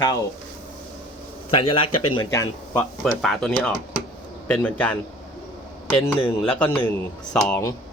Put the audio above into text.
เข้า สัญลักษณ์จะเป็นเหมือนกันเปิดฝาตัวนี้ออก เป็นเหมือนกัน N1 แล้วก็ 1 2